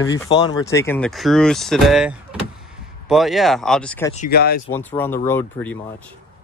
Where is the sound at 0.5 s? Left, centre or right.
Centre.